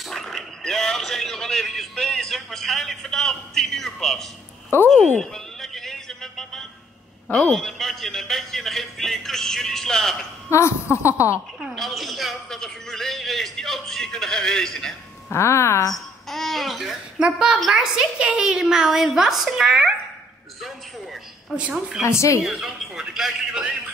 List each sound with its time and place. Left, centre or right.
0.1 s speech: centre
4.8 s a sound: centre
7.3 s a man's voice: centre
10.5 s a woman's voice: left
11.1 s a woman's voice: right
11.7 s a man's voice: centre
15.3 s a woman's voice: left
15.9 s a woman's voice: centre
22.0 s a woman's voice: left
22.4 s a man's voice: centre